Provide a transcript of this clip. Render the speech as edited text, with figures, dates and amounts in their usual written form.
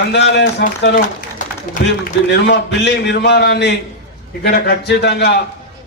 గ్రంథాలయ సంస్థను బిల్డింగ్ నిర్మాణాన్ని ఇక్కడ ఖచ్చితంగా.